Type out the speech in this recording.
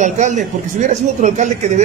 Alcalde, porque si hubiera sido otro alcalde que debería.